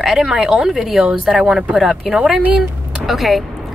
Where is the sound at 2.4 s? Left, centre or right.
Right.